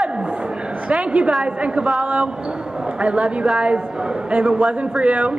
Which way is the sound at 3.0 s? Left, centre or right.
Right.